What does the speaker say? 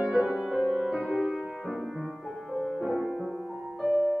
(no speech)